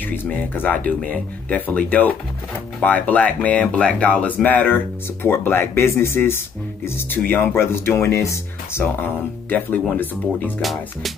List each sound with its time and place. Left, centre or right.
0.0 s speech: left
8.8 s speech: left
10.6 s music: centre